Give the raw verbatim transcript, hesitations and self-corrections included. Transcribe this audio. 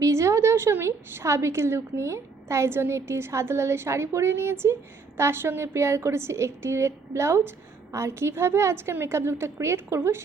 Bijoya Dashami সাবেকি look নিয়ে, তাই জন্য একটি সাদা লালের শাড়ি পরে নিয়েছি, তার সঙ্গে পেয়ার করেছি একটি রেড ব্লাউজ। আর কিভাবে আজকে মেকআপ লুকটা ক্রিয়েট করব।